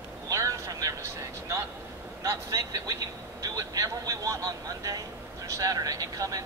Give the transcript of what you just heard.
Learn from their mistakes. Not think that we can do whatever we want on Monday through Saturday and come in.